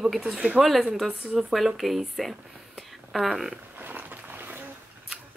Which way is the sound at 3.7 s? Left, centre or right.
Right.